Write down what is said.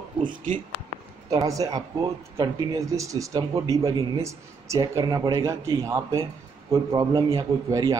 उसकी तरह से आपको कंटिन्यूसली सिस्टम को डीबगिंग में चेक करना पड़ेगा कि यहाँ पे कोई प्रॉब्लम या कोई क्वेरी।